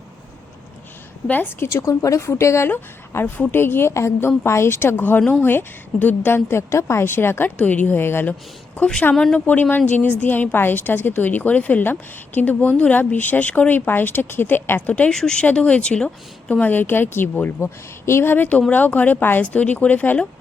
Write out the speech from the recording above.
ব্যাস, কিছুক্ষণ পরে ফুটে গেল। আর ফুটে গিয়ে একদম পায়েসটা ঘন হয়ে দুর্দান্ত একটা পায়েসের আকার তৈরি হয়ে গেল। খুব সামান্য পরিমাণ জিনিস দিয়ে আমি পায়েসটা আজকে তৈরি করে ফেললাম, কিন্তু বন্ধুরা বিশ্বাস করো, এই পায়েসটা খেতে এতটাই সুস্বাদু হয়েছিল, তোমাদেরকে আর কি বলবো। এইভাবে তোমরাও ঘরে পায়েস তৈরি করে ফেলো।